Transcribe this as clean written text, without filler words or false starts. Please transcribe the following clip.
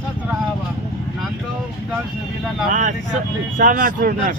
असाच राहावा. नांदगाव विधानसभेला लाभलेले जे आपले सामान सोडणार.